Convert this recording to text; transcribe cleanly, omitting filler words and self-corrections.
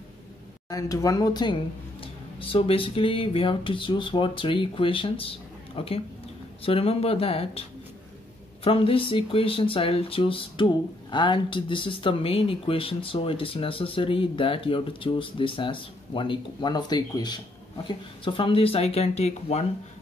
And one more thing, so basically we have to choose what three equations. Okay, so remember that from these equations I'll choose two, and this is the main equation, so it is necessary that you have to choose this as one of the equation. Okay, so from this I can take one.